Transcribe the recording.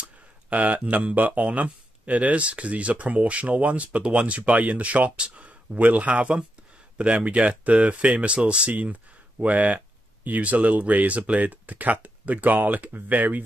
number on them. It is, because these are promotional ones, but the ones you buy in the shops will have them. But then we get the famous little scene where you use a little razor blade to cut the garlic very,